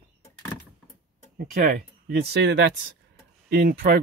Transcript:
Okay, you can see that that's in progress.